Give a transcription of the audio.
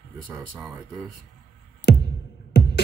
This how it sound like this.